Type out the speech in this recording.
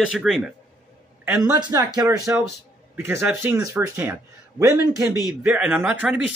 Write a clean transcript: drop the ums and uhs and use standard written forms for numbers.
Disagreement. And let's not kid ourselves, because I've seen this firsthand. Women can be very, and I'm not trying to be